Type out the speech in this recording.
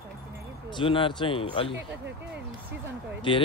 जुनार चाहिँ अलि धेरै।